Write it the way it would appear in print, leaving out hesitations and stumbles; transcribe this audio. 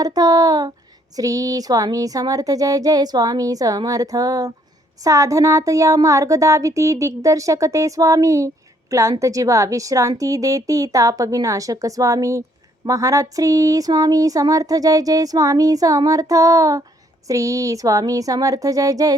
Shri Swami Samarth जय जय स्वामी समर्थ. साधनात या मार्ग दाविती दिग्दर्शक ते स्वामी, क्लांत जीवा विश्रांती देती ताप विनाशक स्वामी. महाराज श्री स्वामी समर्थ जय जय स्वामी समर्थ. श्री स्वामी समर्थ जय जय.